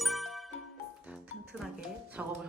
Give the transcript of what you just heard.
튼튼하게 작업을.